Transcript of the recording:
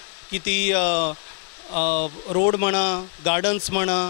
की ती रोड म्हणा, गार्डन्स म्हणा.